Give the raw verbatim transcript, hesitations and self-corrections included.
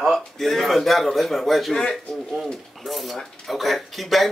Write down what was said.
Yeah, you finna die though. They finna wet you. Ooh, ooh. No, I'm not. Okay, keep back.